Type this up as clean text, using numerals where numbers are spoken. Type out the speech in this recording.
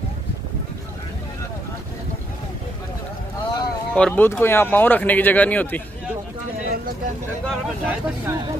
और बुध को यहाँ पाँव रखने की जगह नहीं होती।